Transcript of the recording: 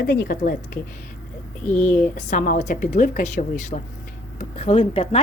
Котлетки і сама оця підливка, що вийшла, хвилин 15.